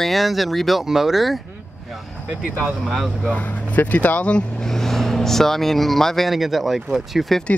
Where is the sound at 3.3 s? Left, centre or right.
Left.